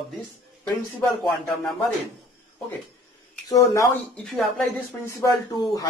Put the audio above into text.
This principal quantum number n. Okay, so now if you apply this principle to